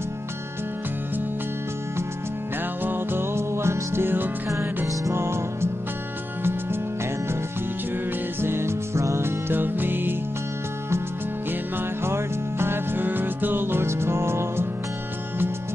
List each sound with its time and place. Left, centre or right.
2.8 s music: right
8.4 s music: right
9.5 s music: right
12.0 s music: right